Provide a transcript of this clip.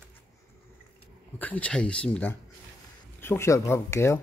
크기 차이 있습니다. 속시알 봐볼게요.